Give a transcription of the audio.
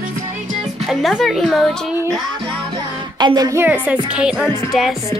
Another emoji. And then here it says Caitlin's desk.